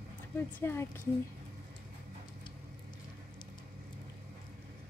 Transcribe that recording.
Słodziaki.